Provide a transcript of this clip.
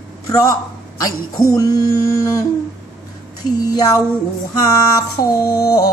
เพราะไอ้คุณ เที่ยวหาพ่อ